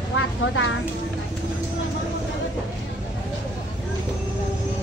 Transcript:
Waduh ta.